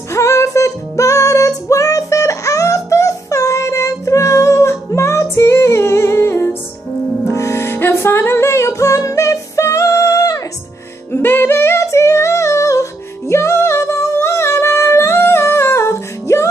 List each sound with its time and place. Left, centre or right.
0.1 s music: left
11.1 s music: left
13.3 s singing: left